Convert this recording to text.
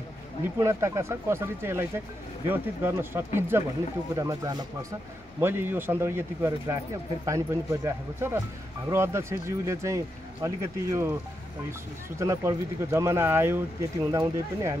निपुणताका साथ कसरी चाहिँ यसलाई चाहिँ व्यवस्थित गर्न सकिन्छ भन्ने त्यो कुरामा जानुपर्छ। मैले यो सन्दर्भ यति गरेर राखेँ। फेरि पानी पनि परिराखेको छ र हाम्रो अध्यक्षज्यूले चाहिँ अलिकति यो सूचना प्रविधिको जमाना आयो, त्यति हुँदाहुँदै पनि हामी।